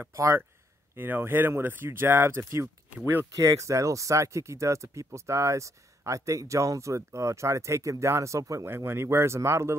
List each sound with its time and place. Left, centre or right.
0.0 s speech: right
0.9 s speech: right
3.4 s speech: right
8.6 s speech: right